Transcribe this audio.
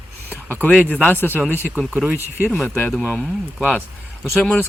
А коли я дізнався, що вони ще конкуруючі фірми, то я думав: "Клас". Ну що я можу